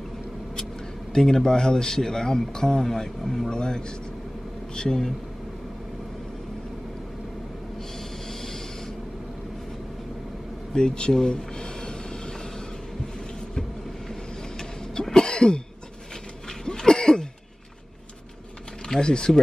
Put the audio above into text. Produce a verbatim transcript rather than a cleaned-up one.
Thinking about hella shit. Like, I'm calm, like, I'm relaxed, chilling. Big chill. I'm actually super.